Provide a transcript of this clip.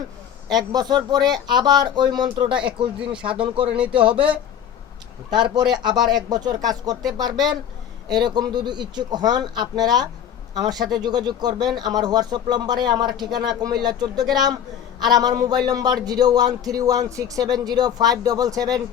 এক বছর পরে আবার ওই মন্ত্রটা 21 দিন সাধন করে নিতে হবে, তারপরে আবার এক বছর কাজ করতে পারবেন। এরকম যদি ইচ্ছুক হন আপনারা আমার সাথে যোগাযোগ করবেন আমার হোয়াটসঅ্যাপ নম্বরে। আমার ঠিকানা কুমিল্লা 14 গ্রাম, আর আমার মোবাইল নম্বর 01316705772।